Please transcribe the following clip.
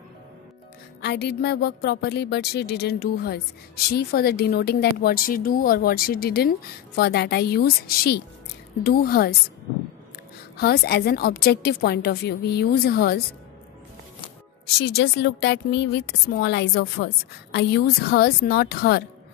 I did my work properly, but she didn't do hers. She for the denoting that what she do or what she didn't, for that I use she. Do hers. Hers as an objective point of view. We use hers. She just looked at me with small eyes of hers. I use hers, not her.